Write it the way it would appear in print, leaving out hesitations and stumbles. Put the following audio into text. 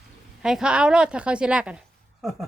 ให้เขาเอาโลดถ้าเขาสิลักอะนะ